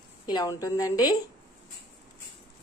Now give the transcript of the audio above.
ఇలా ఉంటుందండి.